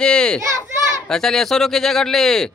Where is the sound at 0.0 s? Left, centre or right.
Centre.